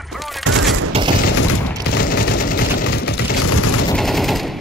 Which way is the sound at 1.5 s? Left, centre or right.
Left.